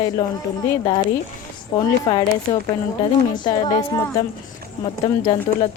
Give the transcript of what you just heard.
సైడ్లో ఉంటుంది దారి. Only 5 days open ఉంటుంది. మిగతా డేస్ మొత్తం జంతువులతో.